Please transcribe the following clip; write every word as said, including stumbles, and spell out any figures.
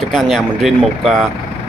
Cho cả nhà mình riêng một uh,